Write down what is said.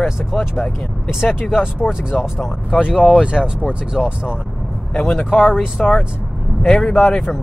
Press the clutch back in. Except you've got sports exhaust on, because you always have sports exhaust on. And when the car restarts, everybody from